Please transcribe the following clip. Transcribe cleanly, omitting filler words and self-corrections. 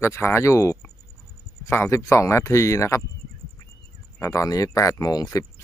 ก็ช้าอยู่ 32 นาทีนะครับ ตอนนี้8โมง